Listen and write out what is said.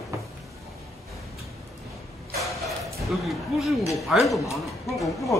여기 후식으로 과일도 많아. 그러니까 엄청.